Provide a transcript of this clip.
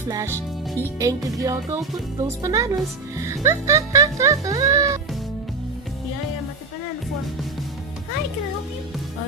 Flash, he ain't gonna get all those bananas. Here I am at the banana farm. Hi, can I help you?